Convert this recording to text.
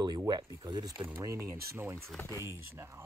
Really wet because it has been raining and snowing for days now.